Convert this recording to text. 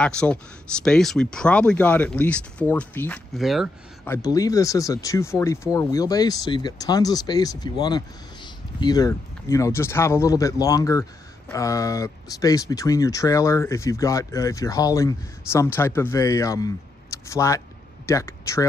Axle space. We probably got at least 4 feet there. I believe this is a 244 wheelbase, so you've got tons of space if you want to either, you know, just have a little bit longer space between your trailer. If you've got, if you're hauling some type of a flat deck trailer.